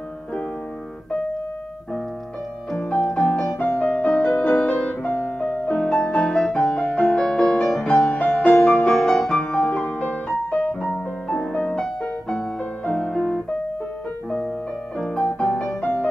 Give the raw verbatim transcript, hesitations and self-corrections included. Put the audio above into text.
(no speech)